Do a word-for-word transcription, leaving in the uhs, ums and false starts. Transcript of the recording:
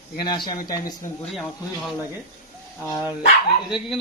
এখানে আসে আমি টাইম স্পেন্ড করি, আমার খুবই ভালো লাগে। আর এদেরকে কিন্তু।